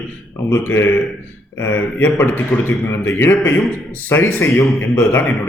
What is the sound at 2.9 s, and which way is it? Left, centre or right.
Speech, left.